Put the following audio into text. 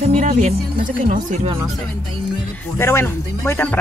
Se mira bien, no sé que no sirve o no sé. Pero bueno, voy temprano.